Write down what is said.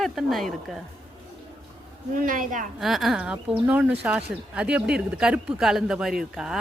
எத்தனை நாய் இருக்கு? 3 நாய் தான். அப்போ இன்னொன்று சாஷன், அது எப்படி இருக்குது? கருப்பு கலந்த மாதிரி இருக்கா?